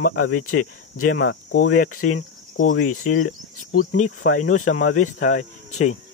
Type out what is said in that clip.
આવે છે, જેમાં કોવેક્સિન, કોવિશિલ્ડ, સ્પુટનિક 5નો સમાવેશ થાય છે.